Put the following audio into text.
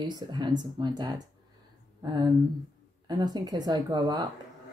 At the hands of my dad. And I think as I grow up,